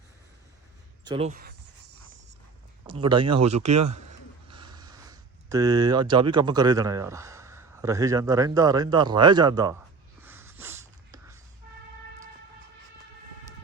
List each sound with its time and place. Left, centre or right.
1.0 s speech: centre
2.8 s speech: centre
10.2 s snort: centre